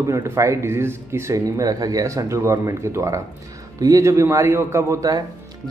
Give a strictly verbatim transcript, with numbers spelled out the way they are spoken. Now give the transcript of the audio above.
भी notified disease की श्रेणी में रखा गया है सेंट्रल गवर्नमेंट के द्वारा। तो ये जो बीमारी है वो कब होता है?